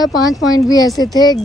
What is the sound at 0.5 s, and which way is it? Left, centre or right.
Speech, centre.